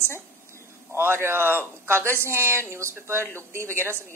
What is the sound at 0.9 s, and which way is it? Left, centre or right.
A man's voice, right.